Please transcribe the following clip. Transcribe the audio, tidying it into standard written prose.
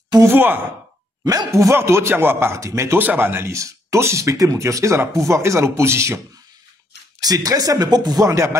Pouvoir, même pouvoir, totia yango à part, mais tosala baanalyse, tosuspecte moto nyonso, ezala pouvoir, ezala opposition. C'est très simple, po pouvoir nde.